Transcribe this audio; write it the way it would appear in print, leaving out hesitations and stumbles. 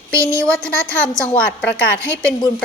ปีนี้วัฒนธรรมจังหวัดประกาศให้เป็นบุญ